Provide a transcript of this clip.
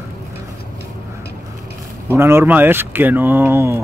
Una norma es que no.